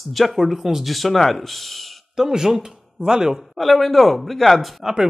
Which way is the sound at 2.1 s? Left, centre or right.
Centre.